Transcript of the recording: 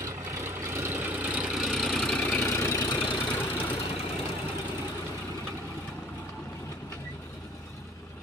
(no speech)